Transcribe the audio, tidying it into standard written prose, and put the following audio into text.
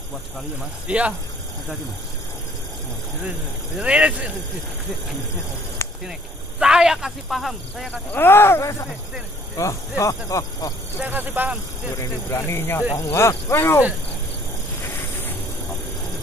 Kuat sekali ya, Mas. Iya. Hati-hati, Mas. Sini. Saya kasih paham, saya kasih paham. Sini. Saya kasih paham. Berani-beraninya kamu, ha? Ayo.